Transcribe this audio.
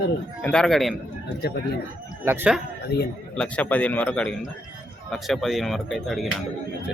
ఎంతవరకు అడిగిండ్రు? 1,15. లక్ష 15. 1,15,000 వరకు అడిగిండ్రు. 1,15,000 వరకు అయితే అడిగినండి.